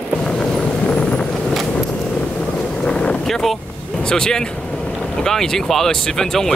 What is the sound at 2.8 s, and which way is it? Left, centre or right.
Boat, centre.